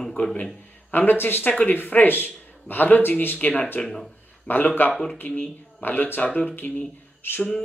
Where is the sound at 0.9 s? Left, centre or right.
Left.